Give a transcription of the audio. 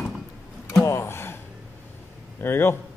Oh, there we go.